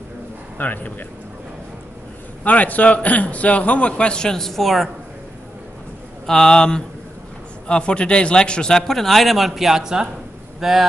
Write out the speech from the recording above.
All right, here we go. All right, so homework questions for today's lecture. So I put an item on Piazza that.